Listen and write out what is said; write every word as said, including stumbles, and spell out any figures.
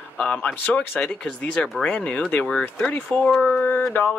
Um, I'm so excited because these are brand new. They were thirty-four dollars.